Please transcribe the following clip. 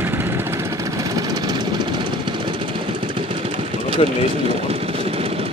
Og nu kører den næsen i jorden.